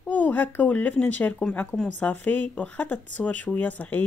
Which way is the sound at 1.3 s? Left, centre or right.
Left.